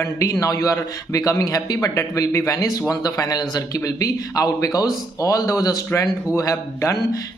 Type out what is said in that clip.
D, now you are becoming happy, but that will be vanished once the final answer key will be out, because all those students who have done